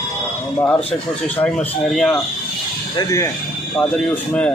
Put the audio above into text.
बाहर से कुछ ईसाई मिशनरियाँ पादरी उसमें।